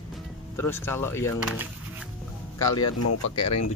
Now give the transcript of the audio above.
Terus kalau yang kalian mau pakai ring.